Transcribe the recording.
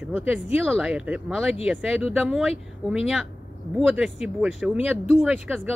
Вот я сделала это, молодец, я иду домой, у меня бодрости больше, у меня дурочка с головы.